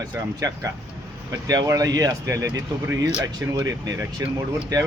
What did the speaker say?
असं आमची अक्का. मग त्यावेळेला ही असलेल्या ती तोपर्यंत ही ॲक्शनवर येत नाही. ॲक्शन मोडवर त्या.